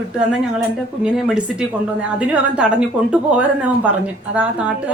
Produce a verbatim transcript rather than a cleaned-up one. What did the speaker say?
വിട്ടു തന്നെ ഞങ്ങൾ എന്റെ കുഞ്ഞിനെ മെഡിസിറ്റി കൊണ്ടുവന്നേ. അതിനും അവൻ തടഞ്ഞു, കൊണ്ടുപോകരുതെന്ന് അവൻ പറഞ്ഞു. അത് ആ നാട്ടുകാർ.